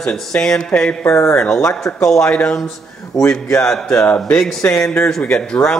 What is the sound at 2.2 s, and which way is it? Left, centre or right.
Speech, centre.